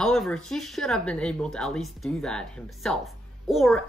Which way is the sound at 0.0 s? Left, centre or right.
Centre.